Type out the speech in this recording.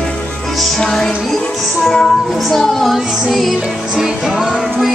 Shining stars all seem to come.